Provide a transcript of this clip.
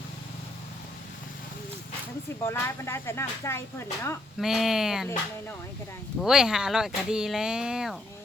ถึงสิบ่หลายปานใดแต่น้ำใจเพิ่นเนาะ แม่น เล็กๆน้อยๆก็ได้ โอ้ย 500 ก็ดีแล้ว แม